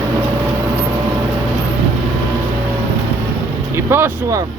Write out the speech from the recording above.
I poszło!